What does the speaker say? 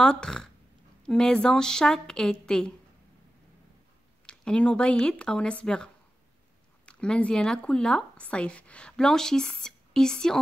Notre maison chaque été. يعني نبيض أو نصبغ منزلنا كل صيف. Blanchissent ici.